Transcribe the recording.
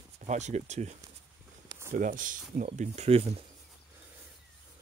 I've actually got two, but that's not been proven.